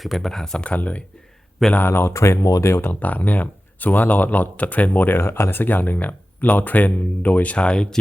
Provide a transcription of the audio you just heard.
ถือเป็นปัญหาสำคัญเลย เวลาเรา train โมเดลต่างๆเนี่ยสมมติว่าเราจะ train โมเดลอะไรสักอย่างหนึ่งเนี่ยเรา train โดยใช้